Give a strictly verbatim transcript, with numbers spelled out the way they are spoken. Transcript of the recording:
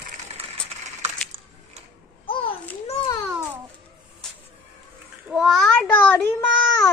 Oh no! Wow, Doraemon.